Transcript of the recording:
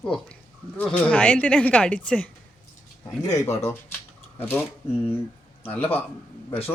ഓ. എന്തിനാ കടിച്ചേ? ഭയങ്കര കയ്പാട്ടോ. അപ്പോൾ നല്ല വിഷം.